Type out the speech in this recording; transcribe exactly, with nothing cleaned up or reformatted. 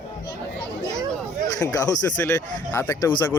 গাউসের ছেলে হাত একটা উঁচা করে।